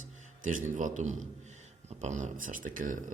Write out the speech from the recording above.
Тиждень-два тому. Напевно, все ж таки.